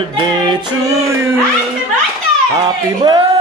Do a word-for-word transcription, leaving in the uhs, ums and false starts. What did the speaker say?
Birthday to you. Happy birthday! Happy birthday.